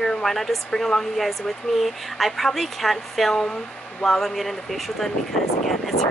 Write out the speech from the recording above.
Why not just bring along you guys with me? I probably can't film while I'm getting the facial done because again, it's